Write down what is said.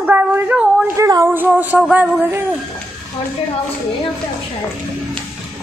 गायब हो गया, हॉन्टेड हाउस और सब गायब हो गया। हॉन्टेड हाउस नहीं है यहाँ पे अब शायद।